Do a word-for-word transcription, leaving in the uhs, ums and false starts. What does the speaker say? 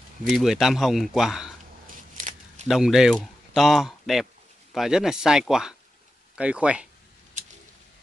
Vì bưởi Tam Hồng quả đồng đều, to, đẹp và rất là sai quả, cây khỏe.